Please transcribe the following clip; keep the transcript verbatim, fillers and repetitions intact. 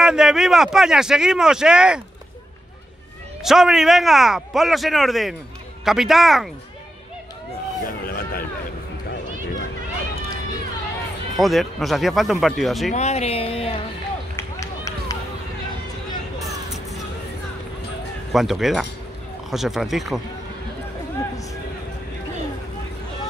¡Grande! ¡Viva España! Seguimos, ¿eh? Sobri, venga, ponlos en orden. ¡Capitán! No, ya no levanta el, el resultado, el rival. Joder, nos hacía falta un partido así. Madre mía. ¿Cuánto queda, José Francisco?